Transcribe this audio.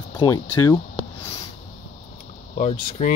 5.2. Large screen.